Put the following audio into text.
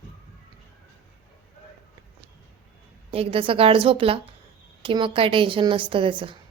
एकदाचा गाढ झोपला की मग काय टेन्शन नसतं त्याचं.